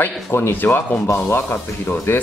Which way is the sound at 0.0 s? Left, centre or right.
Left.